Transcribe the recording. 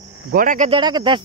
घोड़ा गधेड़ा के 10।